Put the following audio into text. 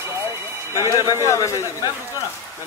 Ma'am इधर, ma'am इधर, ma'am इधर। मैम रुको ना।